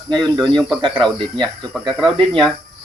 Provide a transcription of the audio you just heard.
Ngayon doon yung pagka-crowded niya. So pagka-crowded niya,